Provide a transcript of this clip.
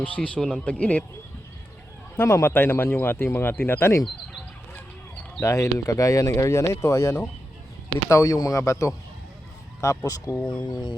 Season ng tag-init, namamatay naman yung ating mga tinatanim. Dahil kagaya ng area na ito, ayan oh, litaw yung mga bato. Tapos kung